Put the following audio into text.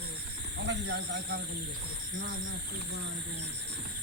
না না।